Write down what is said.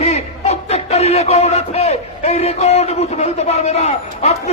প্রত্যেকটারই record আছে, এই record মুছে ফেলতে পারবে না আপনি।